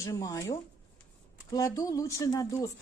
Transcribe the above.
Сжимаю, кладу лучше на доску.